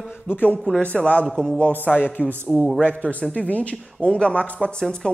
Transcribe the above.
Do que um cooler selado, como o Alseye aqui, o Rector 120 ou um Gamax 400, que é